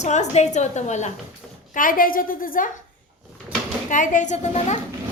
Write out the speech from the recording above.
Sauce द्यायचं होतं मला. काय द्यायचं होतं तुझं? काय द्यायचं होतं मला?